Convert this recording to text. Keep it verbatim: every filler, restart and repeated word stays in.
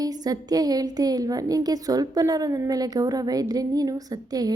ಸತ್ಯ ಹೇಳ್ತೀಯ ಇಲ್ವಾ? ನಿನಗೆ ಸ್ವಲ್ಪನಾದ್ರು ನನ್ನ ಮೇಲೆ ಗೌರವ ಇದ್ದರೆ ನೀನು ಸತ್ಯ.